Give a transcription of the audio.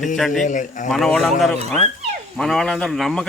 ఇచ్చండి. మన వాళ్ళందరూ నమ్మకం.